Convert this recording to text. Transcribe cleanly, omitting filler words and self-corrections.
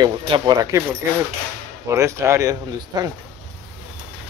Buscar por aquí porque por esta área es donde están.